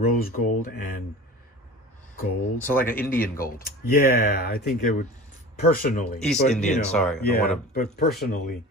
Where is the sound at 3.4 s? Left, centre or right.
Left.